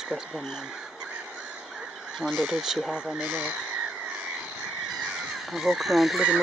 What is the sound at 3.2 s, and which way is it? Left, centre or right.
Speech, right.